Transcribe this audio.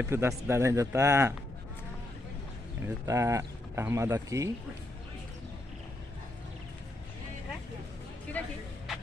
Da cidade ainda tá armado aqui. Tira aqui.